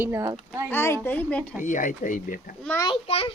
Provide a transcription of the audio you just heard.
આય તો ઈ બેઠા. ઈ આય તો ઈ બેઠા.